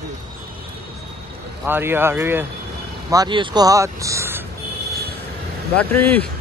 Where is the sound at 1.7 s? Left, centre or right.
Centre.